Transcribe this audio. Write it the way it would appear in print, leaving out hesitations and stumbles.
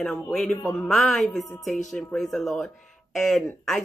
And I'm waiting for my visitation. Praise the Lord. And I